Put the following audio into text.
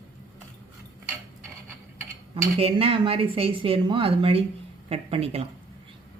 நமக்கு என்ன மாதிரி சைஸ் வேணுமோ அது மாதிரி கட் பண்ணிக்கலாம்.